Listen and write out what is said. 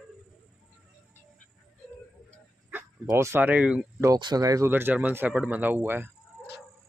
बहुत सारे डॉग्स हैं गाइस, उधर जर्मन शेफर्ड बंधा हुआ है।